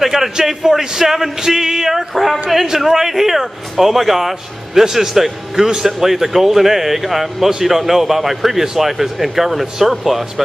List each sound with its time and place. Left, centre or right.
0.0 s speech: centre
2.9 s speech: centre